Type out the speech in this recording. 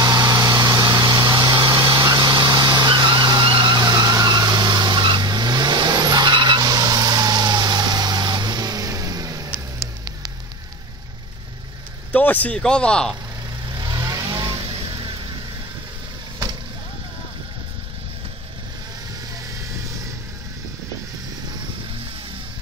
Tosi kõva!